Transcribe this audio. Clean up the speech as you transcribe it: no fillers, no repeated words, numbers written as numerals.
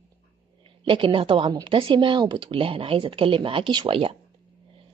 لكنها طبعا مبتسمة وبتقول لها أنا عايزة أتكلم معاكي شوية.